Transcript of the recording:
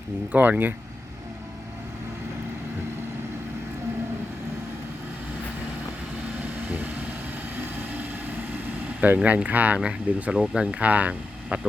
หินก้อนเงี้ย แต่งด้านข้างนะ ดึง slope ด้านข้างประตู